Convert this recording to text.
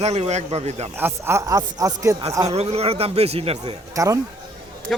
একভাবেই দাম। আজকে আজকে রঙিন দাম বেশি না। কারণ?